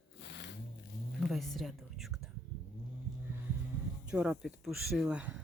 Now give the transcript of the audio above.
Весь рядочок там. Вчора підпушила.